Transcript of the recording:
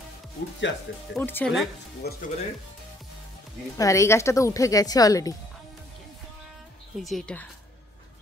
উঠছে আস্তে আস্তে। উঠছে না? অনেক কষ্ট করে। আর এই গাছটা তো উঠে গেছে অলরেডি, এই যে এটা।